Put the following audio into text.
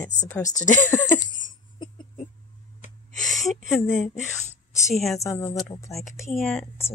It's supposed to do. And then she has on the little black pants.